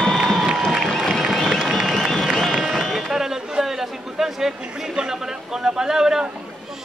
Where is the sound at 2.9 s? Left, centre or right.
Centre.